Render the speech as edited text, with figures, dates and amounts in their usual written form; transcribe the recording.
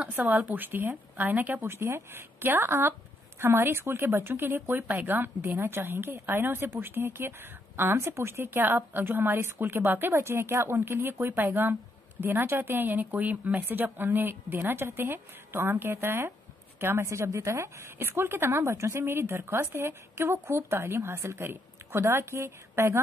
सवाल पूछती है। आयना क्या पूछती है? क्या आप हमारे स्कूल के बच्चों के लिए कोई पैगाम देना चाहेंगे? आयना उसे पूछती है कि आम से पूछती है, क्या आप जो हमारे स्कूल के बाकी बच्चे हैं, क्या उनके लिए कोई पैगाम देना चाहते हैं, यानी कोई मैसेज आप उन्हें देना चाहते हैं? तो आम कहता है, क्या मैसेज आप देता है? स्कूल के तमाम बच्चों से मेरी दरख्वास्त है कि वो खूब तालीम हासिल करें, खुदा के पैगाम।